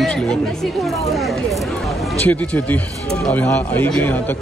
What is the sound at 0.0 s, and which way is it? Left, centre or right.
Speech, centre.